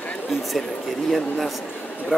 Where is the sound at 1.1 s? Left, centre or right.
Centre.